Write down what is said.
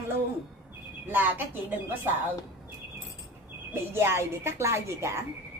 Luôn là các chị đừng có sợ bị dài, bị cắt lai gì cả.